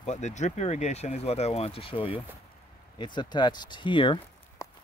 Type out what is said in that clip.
But the drip irrigation is what I want to show you. It's attached here.